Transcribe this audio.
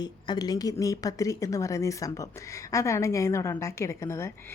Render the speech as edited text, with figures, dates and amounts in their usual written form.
അതില്ലെങ്കിൽ നെയ്പത്തിരി എന്ന് പറയുന്ന ഈ സംഭവം, അതാണ് ഞാൻ ഇന്നിവിടെ ഉണ്ടാക്കിയെടുക്കുന്നത്.